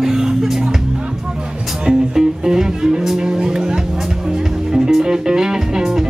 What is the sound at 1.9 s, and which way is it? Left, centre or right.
Music, centre.